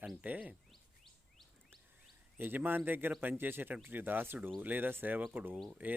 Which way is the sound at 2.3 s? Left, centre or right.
Right.